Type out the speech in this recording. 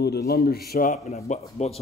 The lumber shop and I bought some.